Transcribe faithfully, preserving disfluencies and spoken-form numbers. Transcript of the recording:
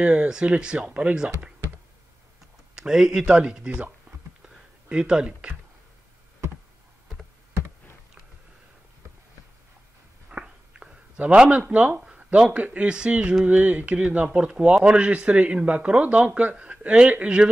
Sélection, par exemple. Et italique, disons. Italique. Ça va maintenant? Donc ici, je vais écrire n'importe quoi, enregistrer une macro, donc, et je vais